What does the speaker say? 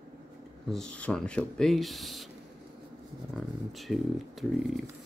This is Sword and Shield base. 1, 2, 3,